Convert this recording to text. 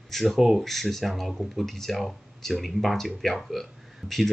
之后是向劳工部递交9089表格，批准。